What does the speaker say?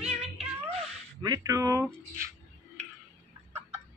Mithu.